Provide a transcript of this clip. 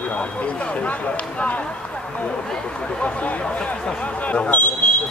5-6 lat.